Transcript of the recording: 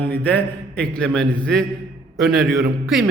De eklemenizi öneriyorum. Kıymetli